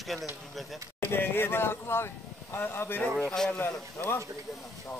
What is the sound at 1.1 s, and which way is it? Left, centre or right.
Speech, left.